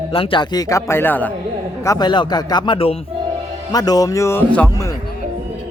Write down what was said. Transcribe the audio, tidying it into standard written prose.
หลังจากที่กลับไปแล้วล่ะ กลับไปแล้วก็กลับมาโดม มาโดมอยู่2 มื้อ